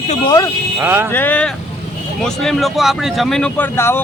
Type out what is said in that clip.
Board જે મુસ્લિમ લોકો આપણી જમીન ઉપર દાવો.